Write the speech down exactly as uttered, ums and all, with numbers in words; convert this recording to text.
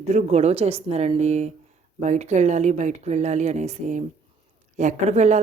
ఇద్దరు గొడవ చేస్తున్నారండి, బయటికి వెళ్ళాలి బయటికి వెళ్ళాలి అనేసి. ఎక్కడికి వెళ్ళాలి?